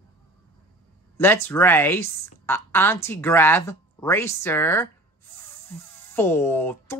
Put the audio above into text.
Let's race a anti-grav racer. 4,